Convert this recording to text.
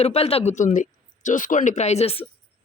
రూపాయలు తగ్గుతుంది. చూసుకోండి ప్రైజెస్.